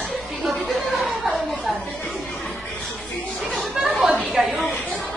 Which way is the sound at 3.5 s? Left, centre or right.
Centre.